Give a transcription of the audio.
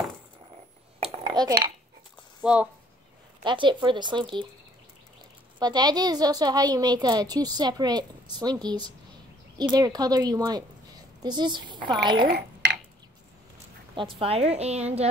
Okay, well, that's it for the Slinky. But that is also how you make two separate Slinkies, either color you want. This is fire. That's fire, and